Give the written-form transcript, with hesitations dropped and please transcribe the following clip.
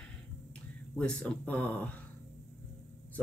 With some